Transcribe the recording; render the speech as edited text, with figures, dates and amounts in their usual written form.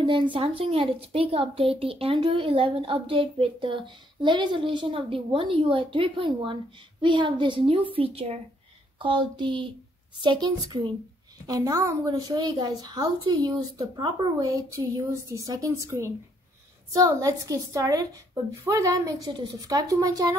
Then Samsung had its big update, the Android 11 update with the latest edition of the One UI 3.1. We have this new feature called the second screen. And now I'm going to show you guys how to use the proper way to use the second screen. So let's get started. But before that, make sure to subscribe to my channel.